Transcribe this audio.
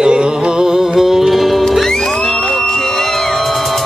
Oh, this is not okay.